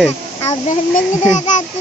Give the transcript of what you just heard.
അവിടെ.